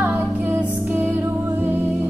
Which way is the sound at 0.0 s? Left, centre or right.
Right.